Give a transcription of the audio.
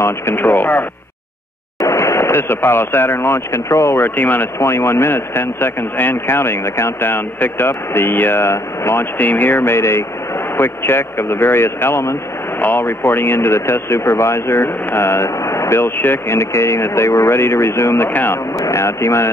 Launch Control. This is Apollo Saturn Launch Control. We're at T-minus 21 minutes, 10 seconds and counting. The countdown picked up. The launch team here made a quick check of the various elements, all reporting into the test supervisor, Bill Schick, indicating that they were ready to resume the count. Now T-minus